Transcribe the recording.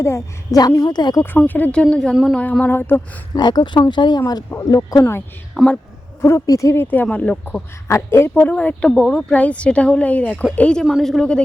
দেয় যে আমি হয়তো একক সংসারের জন্য জন্ম নয়, আমার হয়তো একক সংসারই আমার লক্ষ্য নয়, আমার পুরো পৃথিবীতে আমার লক্ষ্য। আর এরপরেও আরেকটা বড় প্রাইজ, সেটা হলো এই দেখো, এই যে মানুষগুলোকে।